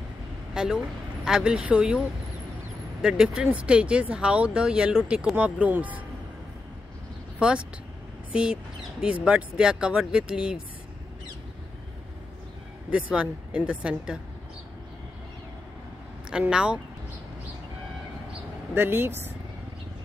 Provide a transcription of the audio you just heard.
Hello, I will show you the different stages how the yellow Tecoma blooms. First, see these buds, they are covered with leaves. This one in the center. And now the leaves